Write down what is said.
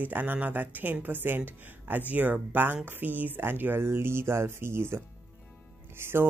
And another 10% as your bank fees and your legal fees. So